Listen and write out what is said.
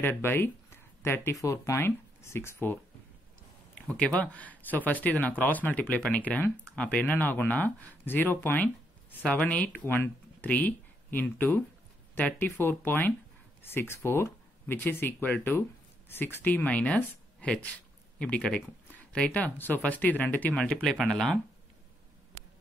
By 34.64. ஓகேவா? So first இதை நான் கிராஸ் மல்டிப்ளை பண்ணிக்கிறேன். அப்போ என்னென்ன ஆகும்னா 0.7813 into 34.64 which is equal to 60 minus h இப்படி கிடைக்கும். ரைட்டா? ஸோ ஃபஸ்ட்டு இது ரெண்டுத்தையும் மல்டிப்ளை பண்ணலாம்.